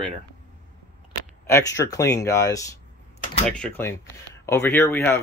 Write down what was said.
Extra clean, guys. Extra clean. Over here we have